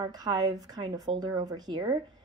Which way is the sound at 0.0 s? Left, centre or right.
Centre.